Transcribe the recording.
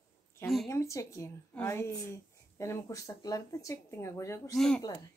Kendini mi çekiyorsun? Evet. Ay, benim kursakları da çektin ha, koca kursakları.